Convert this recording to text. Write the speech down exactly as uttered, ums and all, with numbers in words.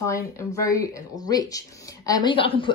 And very rich. Um, and you got, I can put